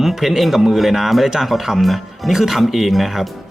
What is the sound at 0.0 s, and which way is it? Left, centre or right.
Speech, centre.